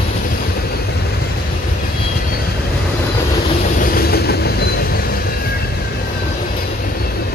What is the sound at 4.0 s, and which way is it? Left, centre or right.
Train, left.